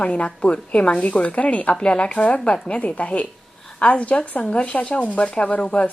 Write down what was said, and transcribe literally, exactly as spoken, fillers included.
नागपूर, हेमांगी कुलकर्णी आपल्याला ठळक बातम्या देत आहे. आज जग संघर्षाच्या उंबरठ्यावर उभं.